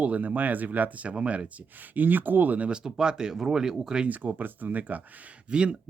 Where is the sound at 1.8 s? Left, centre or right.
Right.